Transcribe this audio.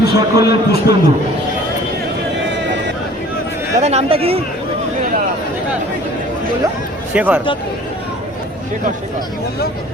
Shot করলেন পুষ্পেন্দু। দাদা, নামটা কি বললো? শেখর।